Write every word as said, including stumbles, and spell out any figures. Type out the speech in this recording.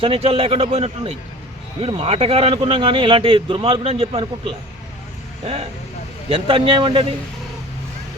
నీచాలు లేకుండా పోయినట్టున్నాయి. వీడు మాటగారు అనుకున్నాం కానీ ఇలాంటి దుర్మార్గుడు అని చెప్పి అనుకుంటున్నా. ఏ? ఎంత అన్యాయం అండి అది.